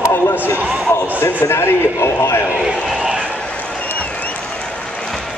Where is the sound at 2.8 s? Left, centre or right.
Centre.